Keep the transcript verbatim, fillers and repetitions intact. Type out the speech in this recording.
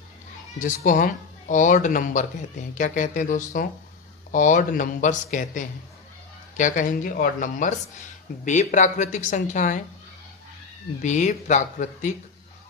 जिसको हम odd number कहते हैं। क्या कहते हैं दोस्तों? ऑड नंबर्स कहते हैं। क्या कहेंगे? Odd numbers. वे प्राकृतिक संख्याएं, वे प्राकृतिक।